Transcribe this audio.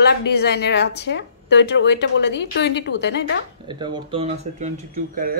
গোলাপ ডিজাইনের আছে। তো এটার ওয়েটটা বলে দিই, 22, তাই না? এটা বর্তমান আছে 22 ক্যারেট।